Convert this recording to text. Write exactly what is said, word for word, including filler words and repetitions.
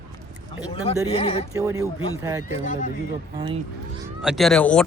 એકદમ દરિયાની વચ્ચે હોય ને એવું ફીલ થાય અત્યારે. મતલબ હજુ તો પાણી અત્યારે.